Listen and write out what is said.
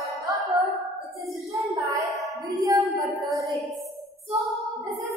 Daughter, which is written by William Butler Yeats. So this is